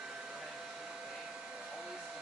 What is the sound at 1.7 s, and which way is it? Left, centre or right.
Hair dryer, centre.